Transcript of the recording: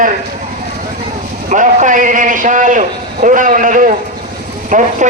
మరొక 5 నిమిషాలు కూడా ఉండదు. 30.